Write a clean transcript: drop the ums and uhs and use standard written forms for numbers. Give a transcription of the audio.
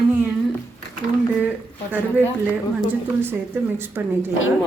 Onion, பூண்டு, கருவேப்பிலை, மஞ்சத்தூள் சேர்த்து மிக்ஸ் பண்ணிக்கலாம்.